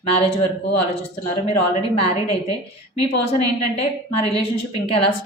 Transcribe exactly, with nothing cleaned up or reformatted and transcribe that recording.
Marriage వరకు ఆలోచిస్తున్నారు. మీరు ఆల్రెడీ మ్యారీడ్ అయితే మీ పర్సన్ ఏంటంటే మా రిలేషన్షిప్ ఇంకా ఎలా.